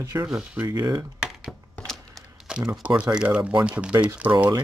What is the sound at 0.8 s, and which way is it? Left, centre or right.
Speech, right.